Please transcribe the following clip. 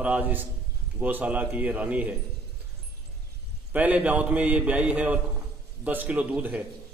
और आज इस गौशाला की ये रानी है। पहले ब्यावत में ये ब्याई है और 10 किलो दूध है।